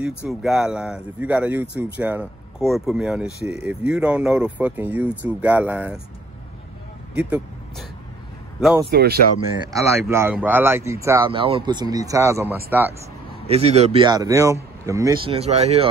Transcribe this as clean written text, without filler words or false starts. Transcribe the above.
YouTube guidelines. If you got a YouTube channel, Corey put me on this shit. If you don't know the fucking YouTube guidelines, get the... Long story short, man, I like vlogging, bro. I like these tires, man. I want to put some of these tires on my stocks. It's either be out of them, the Michelins right here,